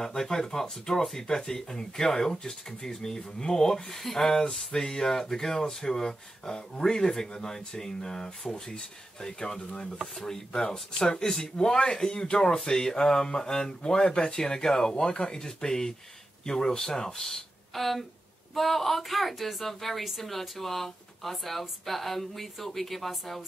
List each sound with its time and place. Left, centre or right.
0.0 s speech: centre
17.7 s speech: centre